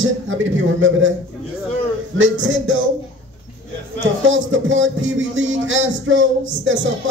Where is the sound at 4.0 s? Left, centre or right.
Right.